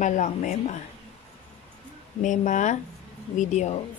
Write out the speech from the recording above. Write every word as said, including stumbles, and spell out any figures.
Lang, mema. Mema video.